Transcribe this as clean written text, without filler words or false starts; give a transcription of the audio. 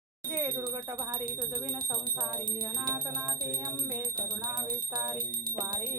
जे दुर्घट भारी तुझ विन संसारी, अनाथ नाथे अंबे करुणा विस्तारी. वारी.